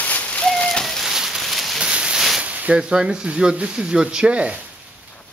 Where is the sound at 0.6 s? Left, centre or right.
Centre.